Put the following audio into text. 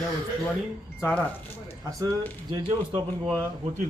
या वस्तू आणि चारा असं जे जे वस्तू आपण गोळा होतील.